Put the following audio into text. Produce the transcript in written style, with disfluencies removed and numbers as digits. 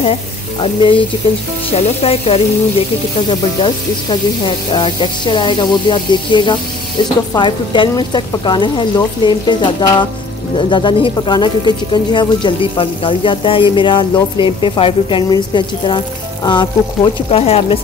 है। अब मैं ये chicken shallow fry कर रही हूँ। देखिए कितना ज़बरदस्त इसका जो है टेक्सचर आएगा, वो भी आप देखिएगा। इसको 5 to 10 minutes तक पकाना है, लो फ्लेम पे, ज़्यादा नहीं पकाना क्योंकि चिकन जो है वो जल्दी गल जाता है। ये मेरा लो फ्लेम पे 5 to 10 minutes में अच्छी तरह कुक हो चुका है। अब मैं